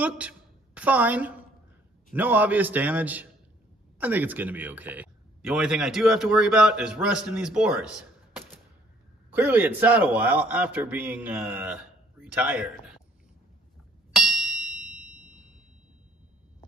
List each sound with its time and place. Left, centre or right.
0.0 s a woman's voice: centre
14.1 s ding: centre